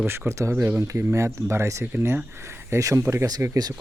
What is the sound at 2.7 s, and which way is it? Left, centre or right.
Speech, right.